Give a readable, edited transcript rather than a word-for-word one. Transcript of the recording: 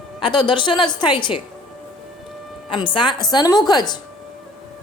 આ તો દર્શન જ થાય છે, આમ સન્મુખ જ.